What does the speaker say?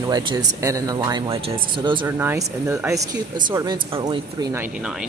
Wedges and in the lime wedges. So those are nice, and the ice cube assortments are only $3.99.